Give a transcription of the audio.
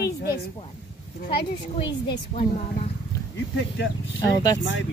Squeeze this one. Try to squeeze this one, Mama. You picked up six, Oh, that's maybe.